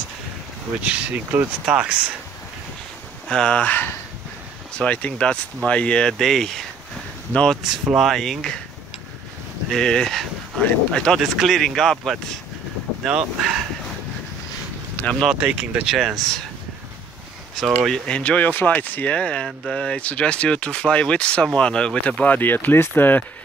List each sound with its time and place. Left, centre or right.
0.8 s speech: right
3.3 s speech: centre
7.9 s speech: centre
9.7 s speech: centre
11.1 s speech: centre
15.0 s a sound: left
15.3 s speech: centre
17.6 s speech: centre; by 23.2 s left